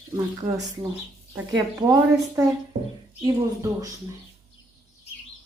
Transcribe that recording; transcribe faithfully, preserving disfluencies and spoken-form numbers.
Накисло. Таке пористе і воздушне.